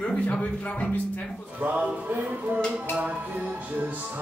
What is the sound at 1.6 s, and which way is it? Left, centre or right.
Music, right.